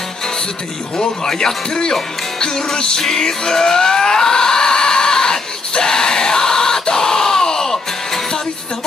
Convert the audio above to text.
ステイホームはやってるよ。苦しいぜステイハート。寂しさ。